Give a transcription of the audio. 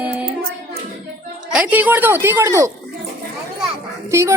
ఏ తీయకూడదు, తీయకూడదు, తీయకూడదు.